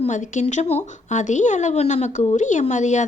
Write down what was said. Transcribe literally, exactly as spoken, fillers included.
மதிக்கின்றோமோ அதே அளவு நமக்கு உரிய மரியாதை.